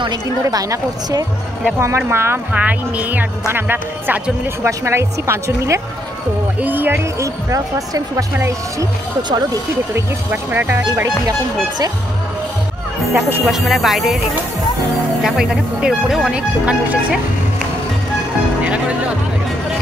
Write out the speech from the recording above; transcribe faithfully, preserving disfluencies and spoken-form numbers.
অনেকদিন ধরে বায়না করছে। দেখো আমার মা, ভাই, মেয়ে আর বুবান, আমরা চারজন মিলে সুভাষ মেলায় এসেছি, পাঁচজন মিলে। তো এই ইয়ারে এই ফার্স্ট টাইম সুভাষ মেলায় এসেছি। তো চলো দেখি ভেতরে গিয়ে সুভাষ মেলাটা এবারে কীরকম হয়েছে। দেখো সুভাষ মেলার বাইরের, দেখো এখানে ফুটের ওপরেও অনেক দোকান বসেছে।